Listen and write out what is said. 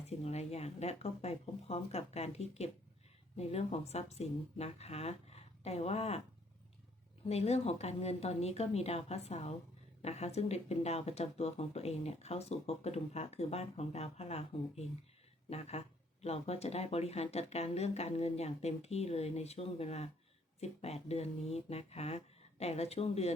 สิ่งหลายอย่าง และก็ไปพร้อมๆกับการที่เก็บ ในเรื่องของทรัพย์สินนะคะ แต่ว่า ในเรื่องของการเงินตอนนี้ก็มีดาวพระเสาร์นะคะ ซึ่งเป็นดาวประจำตัวของตัวเองเนี่ยเข้าสู่ภพกระดุมพระคือบ้านของดาวพระราหูเอง นะคะ เราก็จะได้บริหารจัดการเรื่องการเงินอย่างเต็มที่เลยในช่วงเวลา 18 เดือนนี้นะคะ แต่ละช่วงเดือน